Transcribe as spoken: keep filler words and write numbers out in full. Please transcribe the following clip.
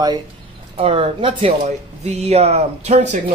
Light, or not tail light, the um, turn signal.